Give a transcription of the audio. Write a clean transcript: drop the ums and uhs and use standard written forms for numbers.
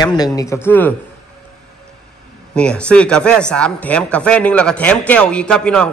มหนึ่งนี่ก็คือ เนี่ย ซื้อกาแฟสามแถมกาแฟหนึ่ง แล้วก็แถมแก้วอีกครับพี่น้อง